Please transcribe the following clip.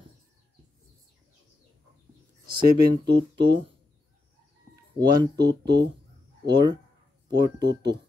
722, 122, or 422.